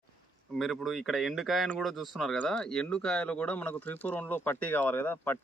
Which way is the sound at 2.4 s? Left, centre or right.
Centre.